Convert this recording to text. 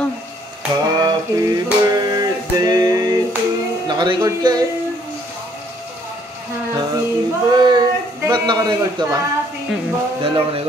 Happy birthday to... Naka-record ka eh. Happy birthday. Ba't naka-record ka ba? Happy birthday. Dalawang record.